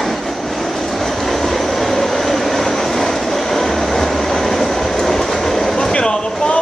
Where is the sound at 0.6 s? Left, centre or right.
Centre.